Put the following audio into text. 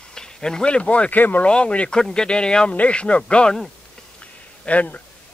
And Willie Boy came along and he couldn't get any ammunition or gun. And